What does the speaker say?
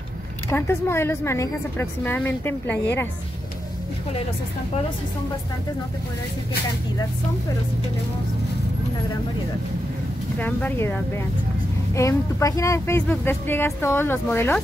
¿Cuántos modelos manejas aproximadamente en playeras? Híjole, los estampados sí son bastantes, no te puedo decir qué cantidad son, pero sí tenemos una gran variedad. Gran variedad, vean, chicos. ¿En tu página de Facebook despliegas todos los modelos?